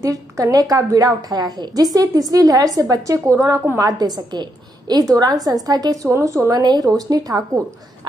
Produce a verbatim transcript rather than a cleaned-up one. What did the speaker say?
करने का बीड़ा उठाया है, जिससे तीसरी लहर से बच्चे कोरोना को मात दे सके। इस दौरान संस्था के सोनू सोनवणे, रोशनी ठाकुर।